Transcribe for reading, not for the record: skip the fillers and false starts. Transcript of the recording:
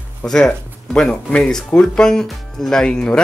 O sea, bueno, me disculpan la ignorancia.